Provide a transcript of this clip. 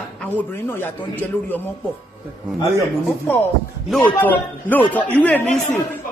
Àwọn obìnrin náà yàtọ̀ ń jẹ lórí ọmọ pọ̀. Lórí ọmọ méjì. Ó pọ̀. Lóòótọ́ lóòótọ́, irú èmi ń sìn.